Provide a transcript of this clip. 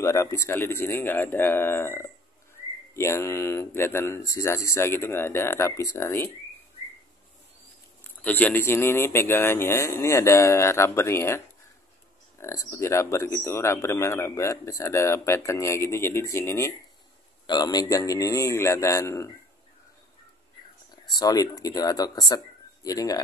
Juga rapi sekali di sini, nggak ada yang kelihatan sisa-sisa gitu, nggak ada, rapi sekali. Terus yang di sini nih pegangannya, ini ada rubbernya, nah, seperti rubber gitu, rubber memang rubber, terus ada patternnya gitu. Jadi di sini nih kalau megang gini nih kelihatan solid gitu atau keset, jadi nggak.